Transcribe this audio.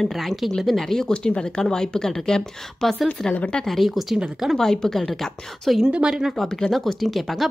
ரேங்கிங்லேருந்து நிறைய கொஸ்டின் வரதுக்கான வாய்ப்புகள் இருக்குது. பசில்ஸ் ரெலவெண்ட்டாக நிறைய கொஸ்டின் வரதுக்கான வாய்ப்புகள் இருக்குது. ஸோ இந்த மாதிரியான டாப்பிக்கில் தான் கொஸ்டின் கேட்பாங்க.